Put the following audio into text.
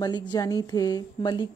मलिक जानी थे, मलिक।